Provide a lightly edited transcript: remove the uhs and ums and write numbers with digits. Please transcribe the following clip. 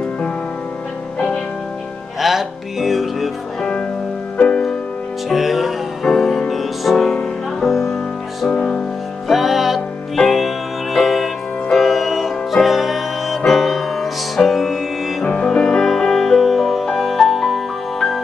But the thing is, if you get That beautiful Tennessee Waltz. That beautiful Tennessee Waltz.